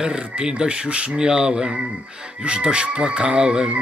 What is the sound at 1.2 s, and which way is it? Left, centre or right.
Speech, centre.